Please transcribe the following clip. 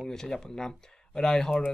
Mọi người sẽ nhập bằng 5. Ở đây.